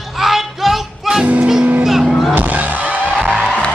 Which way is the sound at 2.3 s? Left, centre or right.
Right.